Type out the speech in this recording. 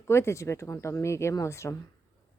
ఎక్కువే తెచ్చిపెట్టుకుంటాం, మీకేం అవసరం.